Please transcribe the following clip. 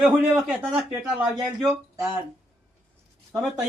હું લેવા કહેતા હતા ટેટા લાવી આવજો. તાર. તમે.